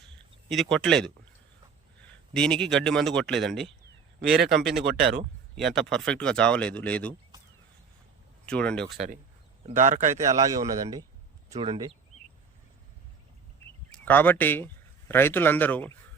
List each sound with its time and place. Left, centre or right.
0.4 s speech: centre
2.3 s speech: centre
8.4 s speech: centre
9.6 s a man's voice: right
10.2 s a man's voice: centre
14.0 s speech: centre